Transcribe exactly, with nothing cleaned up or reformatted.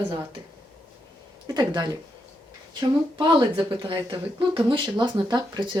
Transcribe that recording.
Казати. І так далі. Чому палець, запитаєте ви? Ну, тому що, власне, так працює.